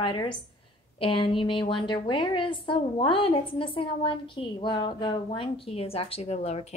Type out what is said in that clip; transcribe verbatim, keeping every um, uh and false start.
Riders. And you may wonder, where is the one? It's missing a one key. Well, the one key is actually the lowercase.